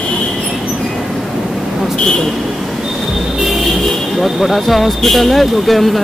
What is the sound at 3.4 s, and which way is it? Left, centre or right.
Speech, centre.